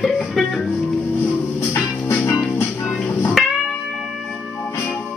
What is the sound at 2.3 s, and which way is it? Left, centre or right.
Music, left.